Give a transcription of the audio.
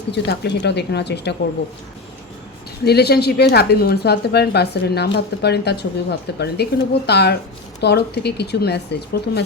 কিছু থাকলে সেটাও দেখে নেওয়ার চেষ্টা করব। রিলেশনশিপের হ্যাপি মোমেন্টস ভাবতে পারেন, পার্সনের নাম ভাবতে পারেন, তার ছবিও ভাবতে পারেন। দেখে নেবো তার তরফ থেকে কিছু মেসেজ। প্রথম।